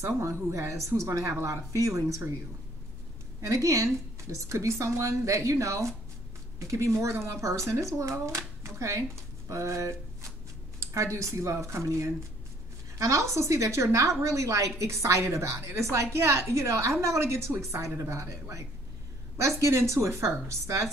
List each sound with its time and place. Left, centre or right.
0.2 s a woman's voice: right
3.3 s a woman's voice: right
4.3 s a woman's voice: right